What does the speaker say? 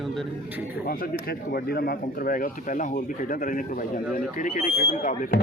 ہوندے نیں۔ ٹھیک ہے۔ ہاں سر، جتھے کبڈی دا مہاکمبھ کروایا گیا، اوتھے پہلاں ہور وی کھیڈاں طرح دیاں کروائی جاندیاں نیں۔ کیہڑے کیہڑے کھیڈ مقابلے؟